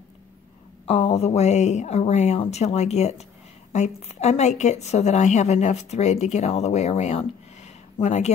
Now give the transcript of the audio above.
all the way around till I make it so that I have enough thread to get all the way around. When I get